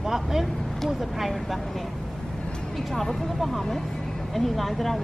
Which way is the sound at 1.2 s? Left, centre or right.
Centre.